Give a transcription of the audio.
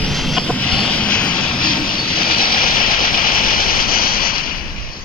(no speech)